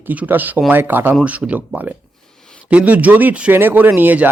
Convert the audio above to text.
কিছুটা সময় কাটানোর সুযোগ পাবেন। কিন্তু যদি ট্রেনে করে নিয়ে যায়।